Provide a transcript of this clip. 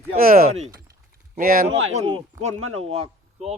เออ แม่น ก้นมันเอาออก